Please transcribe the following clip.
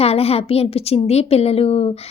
చాలా హ్యాపీ అనిపించింది పిల్లలు.